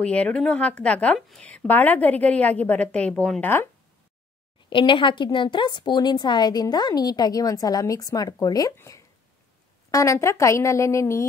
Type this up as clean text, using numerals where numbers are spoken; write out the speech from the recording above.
ಎರಡನ್ನೂ ಹಾಕಿದಾಗ ಭಾಳ ಗರಿಗರಿಯಾಗಿ ಬರುತ್ತೆ ಈ ಬೋಂಡ. ಎಣ್ಣೆ ಹಾಕಿದ ನಂತರ ಸ್ಪೂನಿನ ಸಹಾಯದಿಂದ ನೀಟಾಗಿ ಒಂದ್ಸಲ ಮಿಕ್ಸ್ ಮಾಡ್ಕೊಳ್ಳಿ. ಆನಂತರ ಕೈನಲ್ಲೇ.